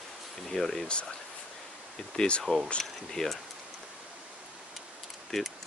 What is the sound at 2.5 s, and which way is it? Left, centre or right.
Speech, right.